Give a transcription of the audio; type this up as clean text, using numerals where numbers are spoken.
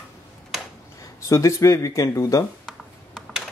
So this way we can do the